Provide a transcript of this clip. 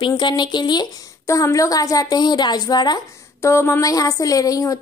करने के लिए। तो हम लोग आ जाते हैं राजवाड़ा। तो मम्मा यहाँ से ले रही।